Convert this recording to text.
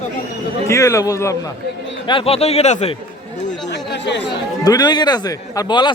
কি হইলো বুঝলাম না। আর কত উইকেট আছে? দুইটা উইকেট আছে। আর বল।